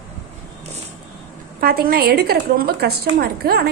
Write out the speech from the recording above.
பார்த்தீங்கன்னா எடுக்கிறதுக்கு ரொம்ப கஷ்டமாக இருக்குது. ஆனால்